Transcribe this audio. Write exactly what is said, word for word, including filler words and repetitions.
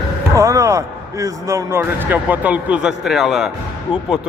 Оно! І знов ножичка в потолку застряла. У потолку.